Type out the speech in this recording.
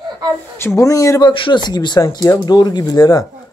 Şimdi bunun yeri bak şurası gibi sanki ya. Bu doğru gibiler ha.